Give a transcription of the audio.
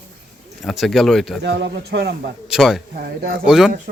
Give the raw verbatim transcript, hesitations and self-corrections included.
আচ্ছা, গেল এটা। এটা হলো আপনার ছয় নাম্বার। ছয়। হ্যাঁ, এটা আছে। ওজন?